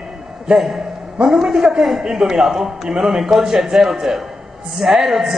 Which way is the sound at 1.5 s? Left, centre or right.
Centre.